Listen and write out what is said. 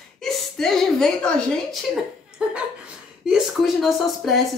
Esteja vendo a gente, né? E escute nossas preces.